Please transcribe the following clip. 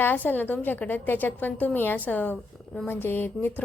असेल ना तुमच्याकडे, त्याच्यात पण तुम्ही असं म्हणजे निथरून.